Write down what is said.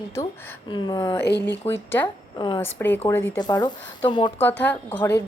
কিন্তু এই লিকুইডটা স্প্রে করে দিতে পারো। তো মোট কথা ঘরের।